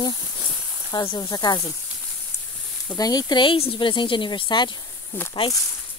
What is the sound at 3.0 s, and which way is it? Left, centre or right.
Speech, left.